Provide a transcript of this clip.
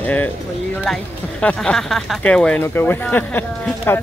What you like. Qué bueno, qué bueno.